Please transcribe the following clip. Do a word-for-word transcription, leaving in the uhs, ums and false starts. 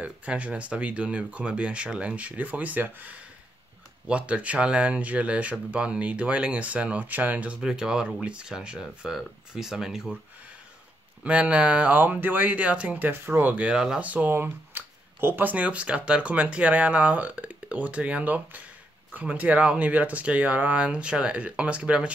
Kanske nästa video nu kommer bli en challenge. Det får vi se. Water challenge eller Chubby Bunny. Det var ju länge sedan och challenges brukar vara roligt kanske för, för vissa människor. Men uh, ja, det var ju det jag tänkte fråga er alla, så hoppas ni uppskattar. Kommentera gärna återigen då. Kommentera om ni vill att jag ska göra en challenge, om jag ska börja med.